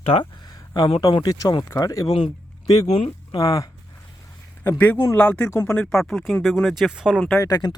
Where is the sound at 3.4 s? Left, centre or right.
Left.